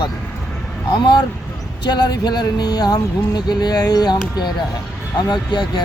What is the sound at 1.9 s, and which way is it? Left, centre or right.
Speech, left.